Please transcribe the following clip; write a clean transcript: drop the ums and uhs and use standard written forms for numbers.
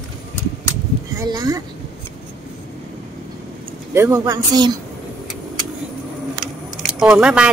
Hai lá. Để Vân Văn xem. Ôi máy bay.